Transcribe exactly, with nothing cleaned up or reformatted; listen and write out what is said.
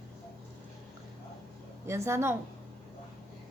연산홍.